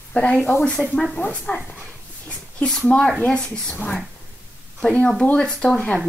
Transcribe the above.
But I always said, my boy's not, he's smart. Yes, he's smart. But, you know, bullets don't have